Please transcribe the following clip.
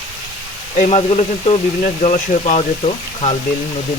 এই মাছগুলো কিন্তু বিভিন্ন জলাশয়ে পাওয়া যেত, খাল বিল নদীর।